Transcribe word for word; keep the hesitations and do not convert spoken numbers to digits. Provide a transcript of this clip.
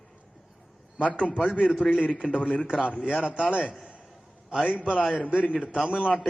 மற்றும் பல்வேறு துறைகளில் இருக்கின்றவர்கள் இருக்கிறார்கள். ஏறத்தாழ ஐம்பதாயிரம் பேர் இங்கிட்டு தமிழ்நாட்டை.